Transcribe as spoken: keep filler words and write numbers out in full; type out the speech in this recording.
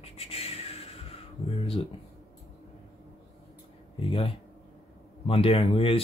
Where is it? Here you go. Mundaring Weir.